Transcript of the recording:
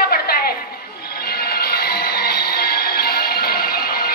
पड़ता है।